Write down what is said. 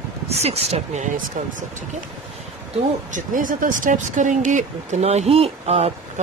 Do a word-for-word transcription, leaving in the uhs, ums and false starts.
Six step में आया इसका आंसर, ठीक है। तो जितने ज्यादा स्टेप्स करेंगे उतना ही आपका।